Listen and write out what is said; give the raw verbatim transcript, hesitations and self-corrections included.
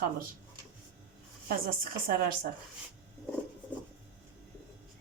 Kalır. Fazla sıkı sararsak.